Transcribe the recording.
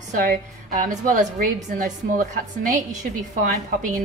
So as well as ribs and those smaller cuts of meat, you should be fine popping in